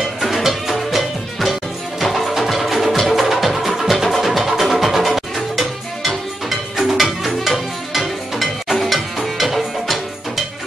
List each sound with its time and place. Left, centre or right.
0.2 s music: centre